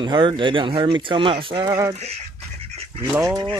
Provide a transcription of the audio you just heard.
They done heard me come outside. Lord.